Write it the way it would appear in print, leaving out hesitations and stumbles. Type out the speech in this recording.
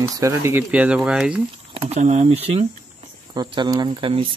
Mixture ଟିକେ ପିଆଜ ପକା ହେଇଛି। କଞ୍ଚା ଲଙ୍କା ମିସିଂ। କଞ୍ଚା ଲଙ୍କା।